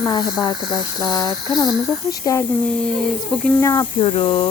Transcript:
Merhaba arkadaşlar, kanalımıza hoş geldiniz. Bugün ne yapıyoruz?